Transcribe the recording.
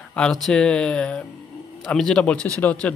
আর হচ্ছে আমি যেটা বলছি সেটা হচ্ছে।